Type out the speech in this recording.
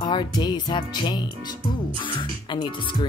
Our days have changed. Ooh, I need to scream.